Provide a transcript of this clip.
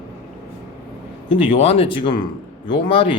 근데 요 안에 지금 요 말이.